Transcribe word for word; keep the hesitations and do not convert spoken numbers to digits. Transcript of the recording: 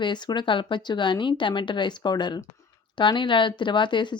వేసి కూడా కలపచ్చు కానీ టమాటా రైస్ పౌడర్, కానీ ఇలా తర్వాత వేసి.